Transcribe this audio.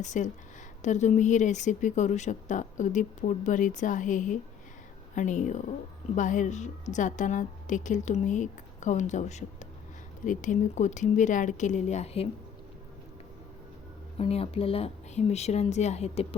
असेल तर तुम्ही ही रेसिपी करू शकता. अगदी पोटभरीचं आहे हे आणि बाहेर जाताना देखील तुम्ही खाऊन जाऊ शकता. तर इथे मी कोथिंबीर ॲड केलेली आहे आणि आपल्याला हे मिश्रण जे आहे ते.